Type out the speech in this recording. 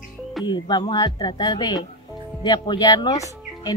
Y vamos a tratar de apoyarnos en